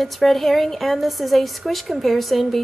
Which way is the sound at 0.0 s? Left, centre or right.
Centre.